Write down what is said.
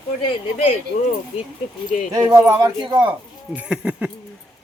করে নেবে গো কীর্তপুরে। এই বাবা, আবার কি গো?